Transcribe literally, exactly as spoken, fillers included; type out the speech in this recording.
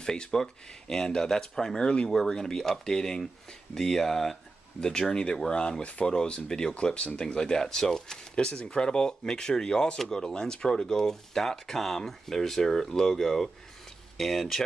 Facebook, and uh, that's primarily where we're gonna be updating the uh, the journey that we're on with photos and video clips and things like that. So this is incredible. Make sure you also go to lens pro to go dot com. There's their logo, and check